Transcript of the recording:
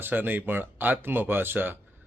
નહીં પણ આત્મભાષા.